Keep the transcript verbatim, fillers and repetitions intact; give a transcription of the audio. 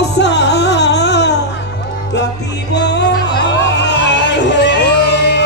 কাটিব।